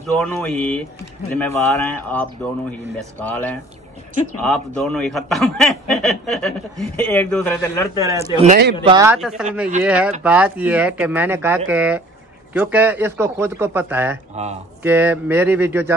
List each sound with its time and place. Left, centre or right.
0.0 s a man's voice: centre
8.4 s a man's voice: right
8.8 s a man's voice: centre
14.3 s speech: centre
14.8 s a man's voice: centre